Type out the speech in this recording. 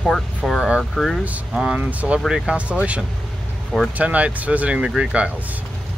Port for our cruise on Celebrity Constellation for 10 nights visiting the Greek Isles.